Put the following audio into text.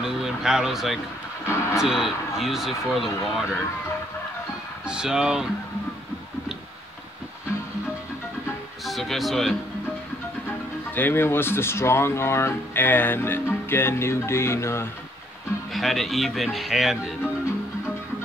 And paddles, like to use it for the water. So guess what? Damien was the strong arm, and Genudina had it even-handed.